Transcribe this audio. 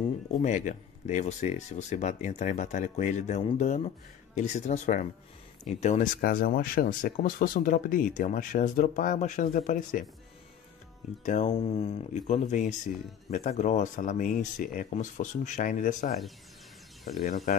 O Mega. Daí você, se você entrar em batalha com ele e der um dano, ele se transforma. Então nesse caso é uma chance. É como se fosse um drop de item. É uma chance de dropar, é uma chance de aparecer. Então, e quando vem esse Metagross, Salamence, é como se fosse um Shiny dessa área. Só que daí no caso